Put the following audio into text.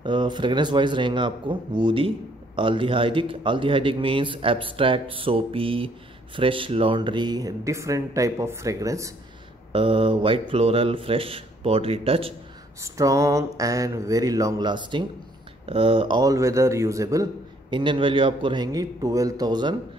Fragrance wise रहेगा आपको woody, aldehydic. Aldehydic means abstract, soapy, fresh laundry, different type of fragrance, white floral, fresh powdery touch, strong and very long lasting, all weather usable. Indian value आपको रहेंगी 12,000।